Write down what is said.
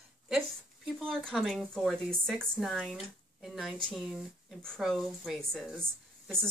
If people are coming for the 6, 9, and 19 and pro races, this is